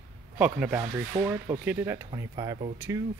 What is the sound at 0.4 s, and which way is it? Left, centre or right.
Speech, centre.